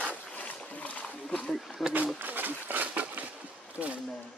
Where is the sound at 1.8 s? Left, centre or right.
Centre.